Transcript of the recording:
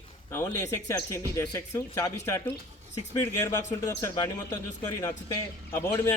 Only SX వచ్చింది. ఇది SX, చాబీ start, 6 speed gear box ఉంటుంది. ఒకసారి బండి మొత్తం చూసుకొని నచ్చితే ఆ బోర్డు మీద.